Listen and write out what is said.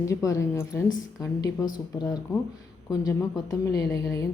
செஞ்சு பாருங்கள் ஃப்ரெண்ட்ஸ், கண்டிப்பாக சூப்பராக இருக்கும். கொஞ்சமாக கொத்தமல்லி இலைகளையும்.